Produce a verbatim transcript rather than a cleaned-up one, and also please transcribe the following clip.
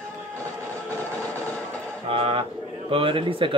Uh, but at least I got.